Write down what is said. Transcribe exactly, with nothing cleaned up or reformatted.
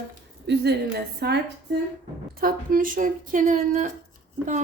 Üzerine serptim. Tatlımı şöyle bir kenarına.